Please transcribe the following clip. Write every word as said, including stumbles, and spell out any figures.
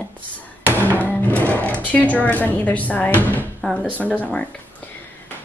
And then two drawers on either side. Um, this one doesn't work.